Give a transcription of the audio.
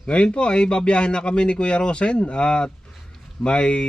Ngayon po ay babiyahin na kami ni Kuya Rosen at may